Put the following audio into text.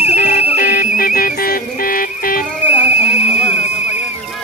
Visitando los diferentes pesebres para adorar al Niño Dios.